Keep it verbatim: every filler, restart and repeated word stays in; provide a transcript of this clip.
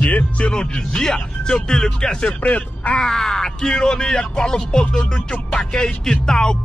Quê? Você não dizia? Seu filho quer ser preto? Ah, que ironia, cola o ponto do Tupac aí, que tal?